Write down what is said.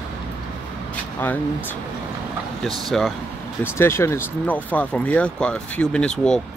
And just the station is not far from here, quite a few minutes walk.